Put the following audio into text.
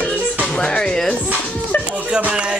Hilarious. Welcome.